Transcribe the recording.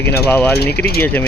ભાવ હાલ નીકળી ગયા છે.